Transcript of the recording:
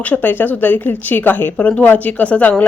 शकता याच्यासुद्धा देखील चीक आहे, परंतु हा चीक असा चांगला.